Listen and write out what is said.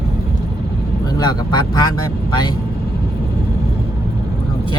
เบิ่งแล้วก็ปัดผ่านไป ไป บ่ต้องแช